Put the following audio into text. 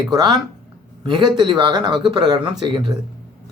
குர்ஆன் மிக தெளிவாக நமக்கு பிரகடனம் செய்கின்றது.